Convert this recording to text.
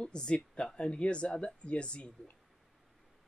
Zitta, and here zada yazidu.